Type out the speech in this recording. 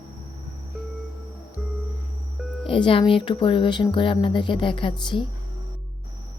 এই যে আমি একটু পরিবেশন করে আপনাদেরকে দেখাচ্ছি।